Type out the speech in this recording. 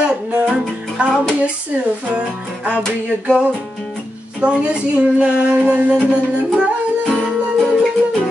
Platinum, I'll be a silver, I'll be a gold. As long as you love, la la la la la la la la la.